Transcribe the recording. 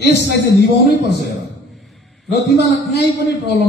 यसलाई चाहिँ निभाउनै पर्छ हेर। र तिमीहरूलाई कहीँ पनि प्रब्लम।